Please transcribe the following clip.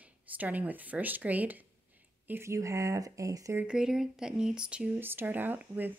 Starting with first grade, if you have a third grader that needs to start out with